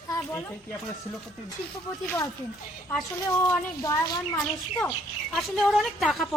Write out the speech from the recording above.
হ্যাঁ, বলো। এটাই কি আপনার শিল্পপতি? শিল্পপতি বয়ফ্রেন্ড। আসলে ও অনেক দয়াবান মানুষ তো, আসলে ওর অনেক টাকা।